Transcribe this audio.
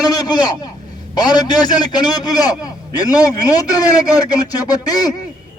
కనువిప్పుగా, భారతదేశానికి కనువిప్పుగా ఎన్నో వినూత్నమైన కార్యక్రమాలు చేపట్టి.